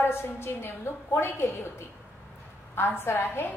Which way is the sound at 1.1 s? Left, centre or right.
Left.